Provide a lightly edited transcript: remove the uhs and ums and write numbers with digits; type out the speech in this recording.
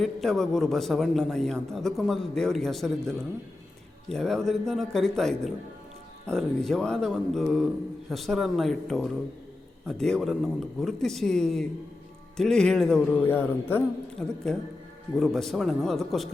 ಇಟ್ಟವ ಗುರು ಬಸವಣ್ಣನಯ್ಯ ಅಂತ. ಅದಕ್ಕೂ ಮೊದಲು ದೇವರಿಗೆ ಹೆಸರಿದ್ದಿಲ್ಲ, ಯಾವ್ಯಾವುದರಿಂದನೋ ಕರಿತಾ ಇದ್ದರು. ಆದರೆ ನಿಜವಾದ ಒಂದು ಹೆಸರನ್ನು ಇಟ್ಟವರು, ಆ ದೇವರನ್ನು ಒಂದು ಗುರುತಿಸಿ ತಿಳಿ ಹೇಳಿದವರು ಯಾರು ಅಂತ ಅದಕ್ಕೆ ಗುರು ಬಸವಣ್ಣನವರು. ಅದಕ್ಕೋಸ್ಕರ.